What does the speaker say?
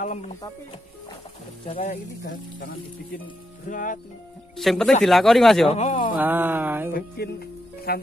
Malam, tapi kerja kayak ini jangan dibikin berat. Sing penting dilakoni, Mas, yo. Oh. Nah, bikin.